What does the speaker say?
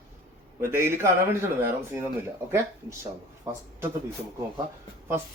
Daily കാണാൻ വേണ്ടിയിട്ടാണ്, വേറെ സീനൊന്നുമില്ല. ഓക്കെ, ഇൻഷാ. ഫസ്റ്റത്തെ പീസ് നമുക്ക് നോക്കാം. ഫസ്റ്റ്.